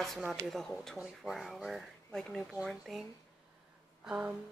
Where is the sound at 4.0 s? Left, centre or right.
Centre.